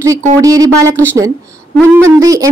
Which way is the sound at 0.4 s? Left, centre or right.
Centre.